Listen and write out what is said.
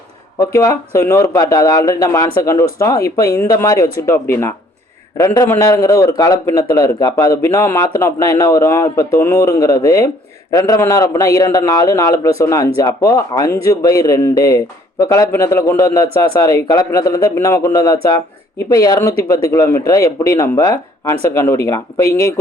ஓகேவா? ஸோ இன்னொரு பார்ட், அது ஆல்ரெடி நம்ம ஆன்சர் கண்டுபிடிச்சிட்டோம். இப்போ இந்த மாதிரி வச்சுக்கிட்டோம் அப்படின்னா 2.5 மணி நேரங்கிறது ஒரு கலப்பின்னத்தில் இருக்குது. அப்போ அது பின்னமாக மாற்றணும் அப்படின்னா என்ன வரும்? இப்போ 90ங்கிறது 2.5 மணி நேரம் அப்படின்னா 2 4, 4 + 1 5. அப்போது 5/2. இப்போ கலப்பின்னத்தில் கொண்டு வந்தாச்சா? சாரி, கலப்பின்னத்தில் இருந்தால் பின்னமாக கொண்டு வந்தாச்சா? இப்போ 210 கிலோமீட்டரை எப்படி நம்ம ஆன்சர் கண்டுபிடிக்கலாம்? இப்போ இங்கேயும்.